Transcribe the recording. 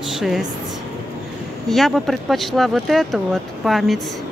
6. Я бы предпочла вот эту вот память.